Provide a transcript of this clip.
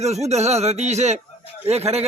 તો શું દશા થતી છે એ ખરેખર.